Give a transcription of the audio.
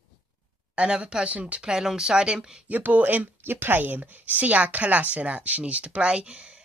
Another person to play alongside him, you bought him, you play him. Sead Kolasinac needs to play.